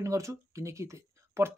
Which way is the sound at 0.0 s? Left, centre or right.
Right.